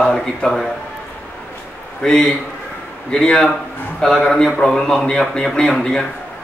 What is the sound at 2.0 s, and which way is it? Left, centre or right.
A man's voice, centre.